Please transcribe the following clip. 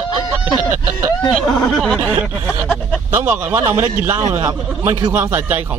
ต้องบอกก่อนว่าเราไม่ได้กินเหล้านะครับ มันคือความสะใจของ